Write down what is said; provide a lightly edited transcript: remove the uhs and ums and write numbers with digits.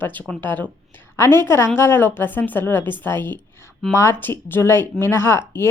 పరుచుకుంటారు. అనేక రంగాలలో ప్రశంసలు లభిస్తాయి. మార్చి, జూలై మినహా ఏ